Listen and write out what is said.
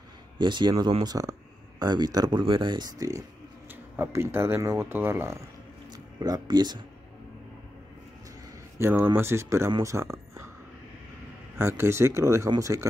Y así ya nos vamos a evitar volver a pintar de nuevo toda la pieza. Ya nada más esperamos a que seque, lo dejamos secar.